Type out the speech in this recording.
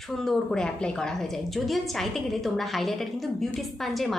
সুন্দর করে অ্যাপ্লাই করা হয়ে যায়। যদিও চাইতে গেলে তোমরা হাইলাইটার কিন্তু বিউটি স্পঞ্জের।